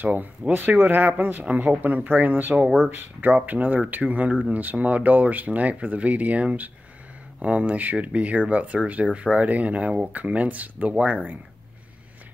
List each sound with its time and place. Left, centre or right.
0.0 s speech: right